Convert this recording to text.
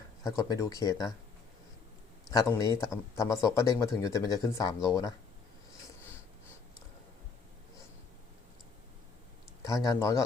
ถ้ากดไม่ดูเขตนะ ถ้าตรงนี้ธรรมโศกก็เด้งมาถึงอยู่แต่มันจะขึ้น3 โลนะ ถ้างานน้อยก็